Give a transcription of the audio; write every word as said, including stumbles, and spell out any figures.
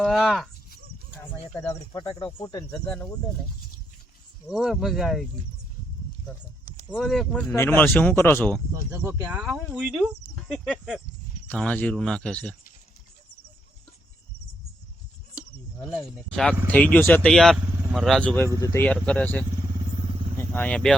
વાહ. આમાં એકાદ આપણી ફટાકડો ફૂટે ને જગાને ઉડે ને. ઓય મજા આવી ગઈ. ઓર એક મસ્ત. નિર્મળ સિંહ, શું કરો છો? તો જગો કે આ હું ઉડ્યું. ધાણા જીરું નાખે છે. હલાવીને. શાક થઈ ગયું છે તૈયાર. અમારા રાજુભાઈ બધું તૈયાર કરે છે. અહીંયા બે.